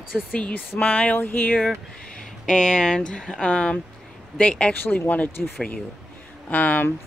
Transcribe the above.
To see you smile here, and they actually want to do for you.